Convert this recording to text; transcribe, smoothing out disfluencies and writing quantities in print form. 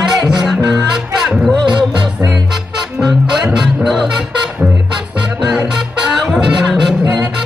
Chamaca, como se mancuernando, se puso a amar a una mujer.